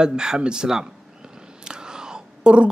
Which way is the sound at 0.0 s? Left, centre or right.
Centre.